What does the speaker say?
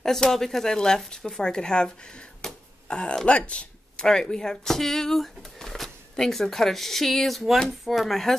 as well because I left before I could have lunch. All right, we have two things of cottage cheese, one for my husband.